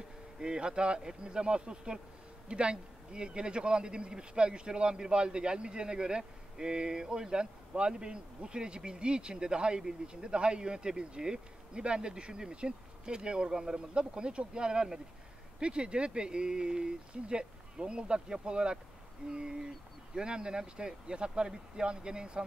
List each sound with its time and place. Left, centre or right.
0.4 s speech: centre